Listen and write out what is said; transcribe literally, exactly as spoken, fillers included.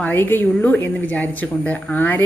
പറയുകയുള്ളൂ എന്ന് വിചാരിച്ചുകൊണ്ട് ആരെ.